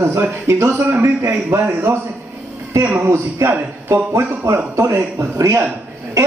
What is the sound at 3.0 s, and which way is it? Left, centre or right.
A man's voice, right.